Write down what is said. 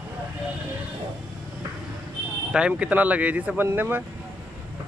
Time कितना लगे जी इसे बनने में?